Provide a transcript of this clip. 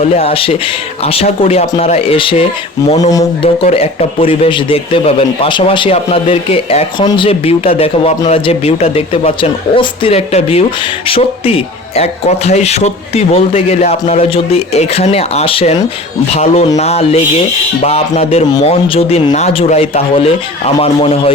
আসে আশা করি আপনারা এসে মনোমুগ্ধকর একটা পরিবেশ দেখতে পাবেন। পাশাপাশি আপনাদেরকে এখন যে ভিউটা দেখাবো, আপনারা যে ভিউটা দেখতে পাচ্ছেন অস্থির একটা ভিউ। সত্যি এক কথায় সত্যি বলতে গেলে আপনারা যদি এখানে আসেন ভালো না লেগে বা আপনাদের মন যদি না জোড়ায়, তাহলে আমার মনে হয়।